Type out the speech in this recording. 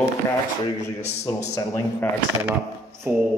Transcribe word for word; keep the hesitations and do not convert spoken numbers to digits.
Cracks are usually just little settling cracks. They're not full.